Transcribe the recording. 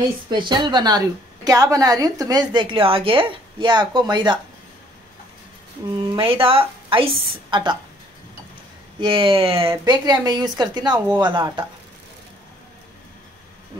मैं स्पेशल बना रही हूँ। क्या बना रही हूँ तुम्हें देख लियो आगे। ये आपको मैदा, मैदा आइस आटा, ये बेकरिया में यूज़ करती ना वो वाला आटा।